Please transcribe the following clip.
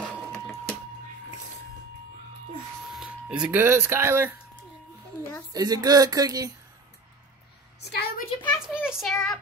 Is it good, Skylar? Yes. Is it good, Cookie? Skylar, would you pass me the syrup?